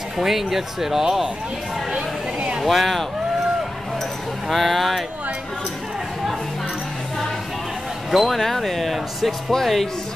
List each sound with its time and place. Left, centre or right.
0.2 s speech: centre
2.6 s speech: centre
4.5 s speech: centre
8.1 s speech: centre